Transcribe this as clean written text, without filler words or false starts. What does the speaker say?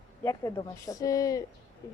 Як ти думаєш, що тут? Це.